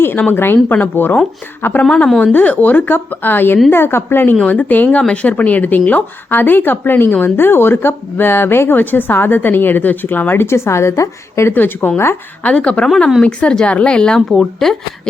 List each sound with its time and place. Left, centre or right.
0.0 s speech: left
2.2 s speech: left
4.4 s speech: left
11.5 s speech: left
12.4 s speech: centre